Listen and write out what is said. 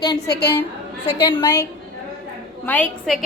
Second, second, second, mic, mic, second.